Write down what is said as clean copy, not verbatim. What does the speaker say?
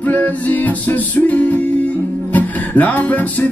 Plaisir se suit, la persévérance.